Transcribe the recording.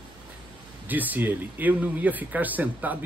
Disse ele, eu não ia ficar sentado.